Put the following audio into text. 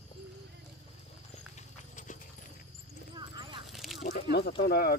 Muab xov tooj rau.